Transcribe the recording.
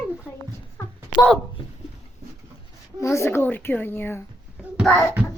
Yukarıya çıksam. Bom! Nasıl korkuyorsun ya?